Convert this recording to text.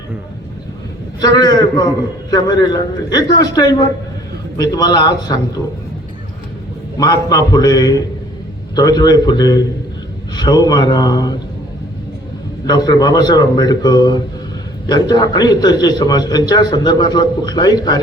सगळे कॅमेरे लागले एका स्टेजवर. मी तुम्हाला आज सांगतो, महात्मा फुले, सावित्रीबाई फुले, शाहू महाराज, डॉक्टर बाबासाहेब आंबेडकर यांच्या आणि इतर जे समाज यांच्या संदर्भातला कुठलाही कार्य.